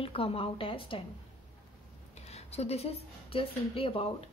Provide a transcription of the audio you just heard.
Come out as 10. So this is just simply about.